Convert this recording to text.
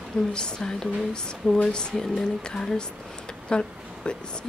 Sideways, you will see many colors. Not always.